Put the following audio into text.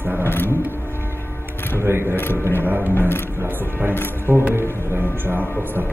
Starani, której dyrektor generalny Lasów Państwowych wręcza ostateczny.